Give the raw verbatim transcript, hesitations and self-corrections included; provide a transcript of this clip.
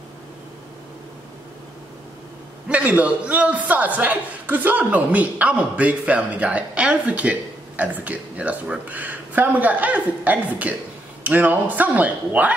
Make me look a little sus, right? Because y'all know me, I'm a big Family Guy advocate. Advocate, yeah, that's the word. Family Guy adv- advocate. You know, something like, what?